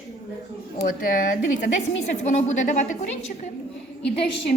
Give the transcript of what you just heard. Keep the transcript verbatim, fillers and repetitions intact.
От, е, дивіться, десь місяць воно буде давати корінчики, і десь ще.